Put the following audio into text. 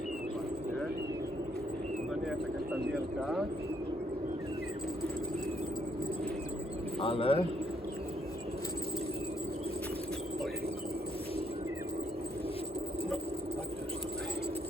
Zobaczcie. To nie jest jakaś tam wielka, ale ojejku. No, patrzcie tutaj.